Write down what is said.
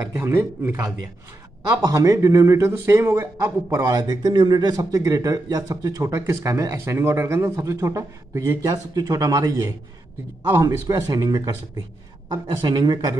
करके हमने निकाल दिया। अब हमें डिनोमिनेटर तो सेम हो गए, अब ऊपर वाला देखते हैं न्यूमरेटर सबसे ग्रेटर या सबसे छोटा किसका है, असेंडिंग ऑर्डर के अंदर सबसे छोटा, तो ये क्या सबसे छोटा हमारा ये है। तो अब हम इसको असेंडिंग में कर सकते हैं। अब असेंडिंग में कर।